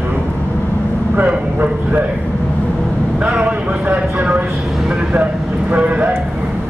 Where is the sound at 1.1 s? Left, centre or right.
Right.